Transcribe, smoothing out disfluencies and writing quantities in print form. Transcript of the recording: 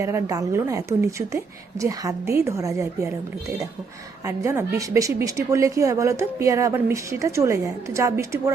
পেয়ারার ডালগুলো না এত নিচুতে যে হাত দিয়েই ধরা যায় পেয়ারাগুলোতে, দেখো। আর জানো বেশি বৃষ্টি পড়লে কী হয় বলো তো, পেয়ারা আবার মিষ্টিটা চলে যায়। তো যা বৃষ্টি পড়া।